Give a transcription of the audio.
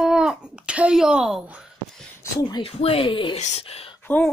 KO. Soulmate ways.